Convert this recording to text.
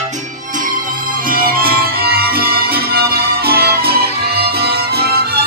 (no speech)